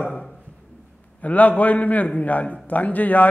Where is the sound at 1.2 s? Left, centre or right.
Left.